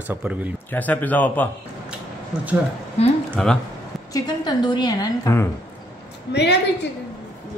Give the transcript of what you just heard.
सपर will. कैसा है pizza पापा? अच्छा है ना? चिकन तंदूरी है ना इनका। मेरा भी चिकन।